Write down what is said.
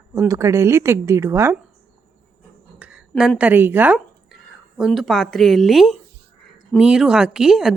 ಒಂದು ಕಡೆಯಲ್ಲಿ ತೆಗೆದಿಡುವ. ನಂತರ ಈಗ ಒಂದು ಪಾತ್ರೆಯಲ್ಲಿ ನೀರು ಹಾಕಿ.